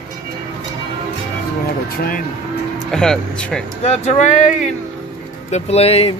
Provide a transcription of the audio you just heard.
We have a train. The train. The train. The plane.